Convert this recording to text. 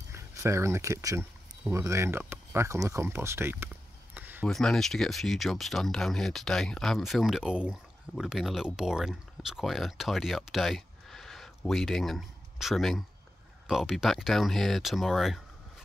fare in the kitchen or whether they end up back on the compost heap. We've managed to get a few jobs done down here today. I haven't filmed it all. It would have been a little boring. It's quite a tidy up day, weeding and trimming. But I'll be back down here tomorrow.